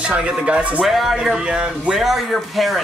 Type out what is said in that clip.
Trying to get the guys to Where are your parents?